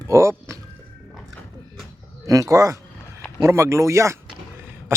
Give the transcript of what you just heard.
Op. Ko. Mura magluya.